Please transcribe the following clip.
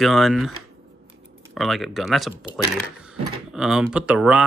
gun. Or like a gun. That's a blade. Put the rock.